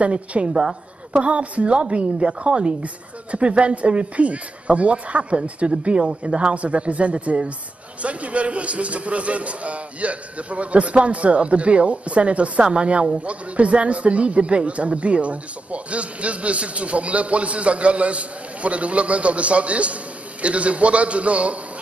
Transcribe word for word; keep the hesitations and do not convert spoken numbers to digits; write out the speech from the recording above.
Senate chamber, perhaps lobbying their colleagues to prevent a repeat of what happened to the bill in the House of Representatives. Thank you very much, Mister President. Uh, Yet, the, the sponsor of the bill, Senator Sam Anyanwu, presents the lead debate on the bill. This, this bill seeks to formulate policies and guidelines for the development of the Southeast. It is important to know